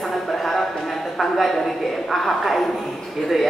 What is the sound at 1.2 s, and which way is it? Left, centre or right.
A woman's voice, centre.